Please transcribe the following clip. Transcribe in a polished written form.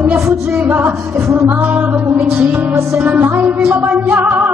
Mia fuggiva e formava comitiva se non hai prima bagnava.